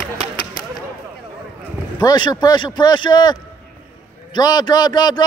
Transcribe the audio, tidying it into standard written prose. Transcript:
Pressure, pressure, pressure. Drive, drive, drive, drive.